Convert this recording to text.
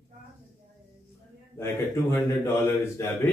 Like a $200 is debit.